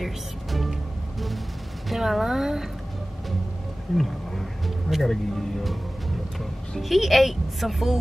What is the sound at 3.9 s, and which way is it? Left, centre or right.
A woman's voice, centre.